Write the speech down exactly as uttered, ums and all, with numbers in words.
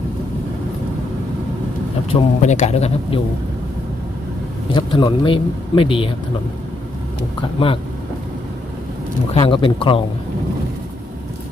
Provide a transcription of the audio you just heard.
รับชมบรรยากาศด้วยกันครับอยู่ นี่ครับถนนไม่ไม่ดีครับ ถนน ขรุขระมาก อยู่ข้างก็เป็นคลอง